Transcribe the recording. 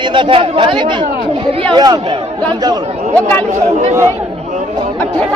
जंदा इत्थै, डेथ होई जंदी। सुनदे बी एह् हालत ऐ, समझा करो। ओह् गल्ल सुनदे सेही। 8।